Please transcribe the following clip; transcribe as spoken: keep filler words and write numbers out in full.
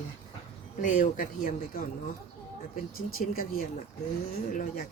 เปลวกระเทียมไปก่อนเนาะเป็นชิ้นๆกระเทียมอ่ะเออเราอยาก